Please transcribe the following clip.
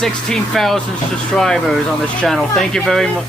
16,000 subscribers on this channel. Thank you very much.